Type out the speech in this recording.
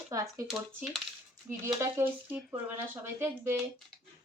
তো আজকে করছি। ভিডিওটা কেউ স্কিপ করবে না, সবাই দেখবে।